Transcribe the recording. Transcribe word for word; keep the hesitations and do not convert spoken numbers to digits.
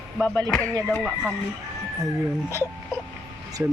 Babalikan niya daw nga kami. Ayun.